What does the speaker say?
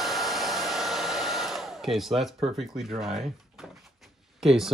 Okay, so that's perfectly dry. Okay, so